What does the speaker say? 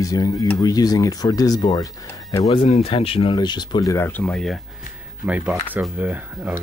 You were using it for this board. It wasn't intentional. I just pulled it out of my box of